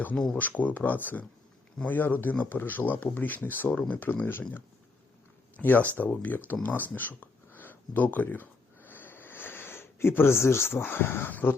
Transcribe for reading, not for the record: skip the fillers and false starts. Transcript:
Досягнув важкою працею. Моя родина пережила публічний сором і приниження. Я став об'єктом насмішок, докорів і презирства.